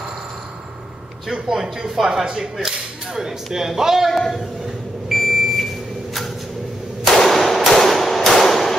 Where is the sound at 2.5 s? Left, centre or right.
Centre.